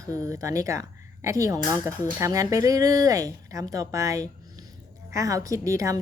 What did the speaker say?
คือต๋อนนี้ก็หน้าตี้ของน้องก็คือทำงานไปเรื่อยๆ ทำต่อไป ถ้าเฮาคิดดีทำ